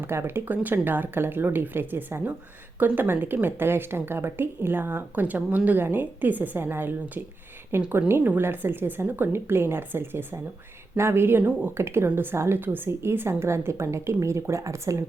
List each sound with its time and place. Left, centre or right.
0.0 s speech: right